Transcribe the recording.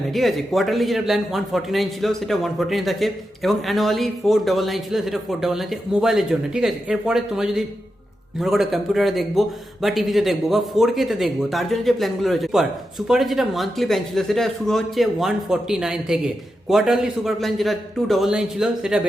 ঠিক আছে। কোয়ার্টারলি যেটা প্ল্যান 149 ছিল সেটা 149 থাকছে এবং অ্যানুয়ালি 499 ছিল সেটা 499 মোবাইলের জন্য, ঠিক আছে। এরপরে তোমরা যদি মনে করো কম্পিউটারে দেখবো বা টিভিতে দেখবো বা 4K-তে দেখবো, তার জন্য যে প্ল্যানগুলো রয়েছে, সুপারের যেটা মান্থলি প্ল্যান ছিল সেটা শুরু হচ্ছে 149 থেকে। Quarterly super plan যেটা 299 ছিল সেটা।